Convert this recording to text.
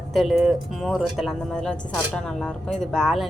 வத்தல், மோர் வத்தல் அந்த மாதிரிலாம் வச்சு சாப்பிட்டா நல்லாயிருக்கும். இது பேலன்ஸ்.